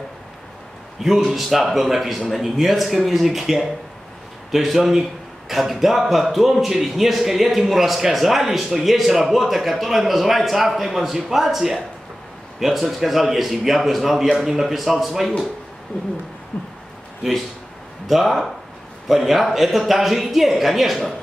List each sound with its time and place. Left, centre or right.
0.9 s a man's voice: centre
16.5 s a sound: left
18.0 s a man's voice: centre